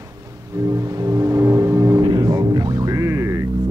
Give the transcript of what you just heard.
Talking big.